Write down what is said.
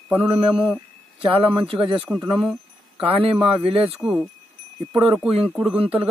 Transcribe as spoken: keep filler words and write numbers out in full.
పనులు మేము చాలా మంచిగా చేసుకుంటున్నాము. కానీ మా విలేజ్కు ఇప్పటివరకు ఇంకుడు గుంతలుగా.